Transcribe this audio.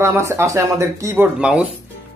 আসে আমাদের keyboard mouse.